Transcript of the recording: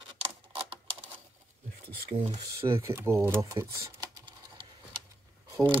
Lift the SCEV circuit board off its holder.